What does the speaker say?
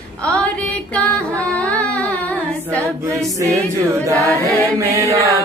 और कहाँ सबसे जुदा है मेरा।